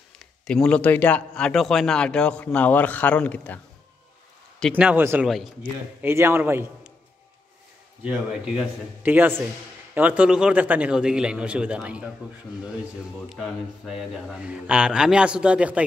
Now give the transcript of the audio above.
তে মূলত এটা আটক হয় না, আটক না হওয়ার কারণ কিতা? ঠিক না ফয়সল ভাই? জি। এই যে আমার ভাই। জি ভাই, ঠিক আছে। ঠিক আছে। এবার তল উপর দেখতা নি কেউ দেখিলাইন, অসুবিধা নাই। কামটা খুব সুন্দর হয়েছে, বোর্ডটা আমি চাইয়া দেখলাম। আর আমি আসুদা দেখতা।